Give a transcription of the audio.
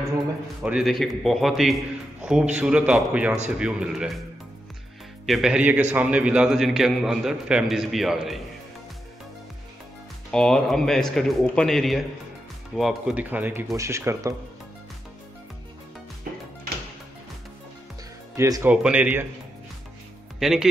Bedroom है और ये देखिए बहुत ही खूबसूरत आपको यहाँ से व्यू मिल रहा है। ये बहरिया के सामने विलाज़ है जिनके अंदर फैमिलीज़ भी आ रही हैं। और अब मैं इसका जो ओपन एरिया है वो आपको दिखाने की कोशिश करता हूँ। ये इसका ओपन एरिया है, यानी कि।